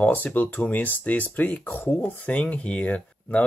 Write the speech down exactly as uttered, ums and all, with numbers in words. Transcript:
Possible to miss this pretty cool thing here. Now.